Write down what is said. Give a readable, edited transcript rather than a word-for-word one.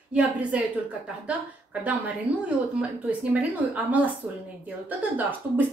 Я обрезаю только тогда, когда мариную, вот, то есть не мариную, а малосольные делаю. Тогда да, чтобы